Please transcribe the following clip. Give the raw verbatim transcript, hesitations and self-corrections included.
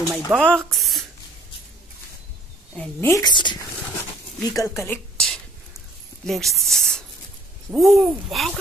My box, and next we will collect. Let's, oh wow.